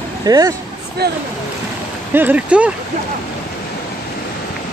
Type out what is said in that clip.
ايش؟ هي غرقتوا؟